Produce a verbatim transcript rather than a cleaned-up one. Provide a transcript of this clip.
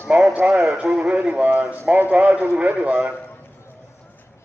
Small tire to the ready line. Small tire to the ready line.